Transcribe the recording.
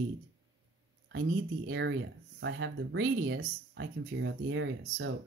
I need the area. If I have the radius, I can figure out the area. So